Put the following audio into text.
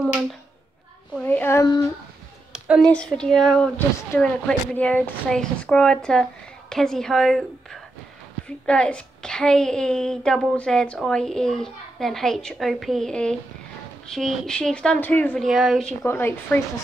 One. Wait, on this video, I'm just doing a quick video to say subscribe to Kezzie Hope. It's Kezzie, then Hope. She's done two videos. She's got like 3